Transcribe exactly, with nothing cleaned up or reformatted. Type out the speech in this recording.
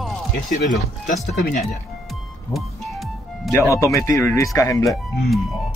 Okay, sip dulu. Just tekan minyak je. Oh. Dia automatic release kat handbrake. Hmm.